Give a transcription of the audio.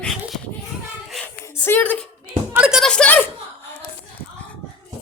Sıyırdık. Arkadaşlar.